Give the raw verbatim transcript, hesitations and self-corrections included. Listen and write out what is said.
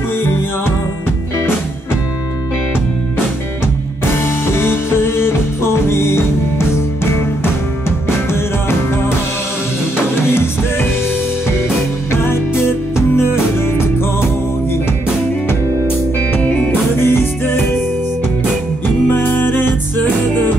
We are. We played the ponies, played our cards. One of these days, I might get the nerve to call you. One of these days, you might answer the